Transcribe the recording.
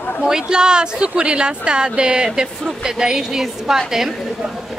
Mă uit la sucurile astea de fructe de aici din spate.